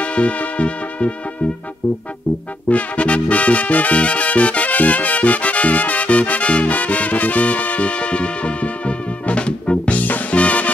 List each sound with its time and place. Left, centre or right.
0.0 s music: left
2.7 s music: left